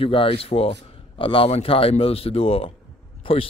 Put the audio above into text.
You guys for allowing Kai Mills to do a personal.